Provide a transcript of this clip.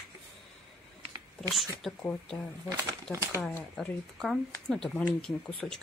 Прошутто котто. Вот такая рыбка. Ну, это маленькими кусочками.